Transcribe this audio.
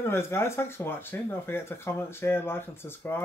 Anyways, guys, thanks for watching. Don't forget to comment, share, like, and subscribe.